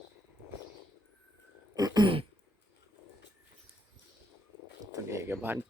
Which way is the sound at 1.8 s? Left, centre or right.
Right.